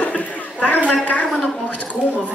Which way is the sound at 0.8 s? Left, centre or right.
Left.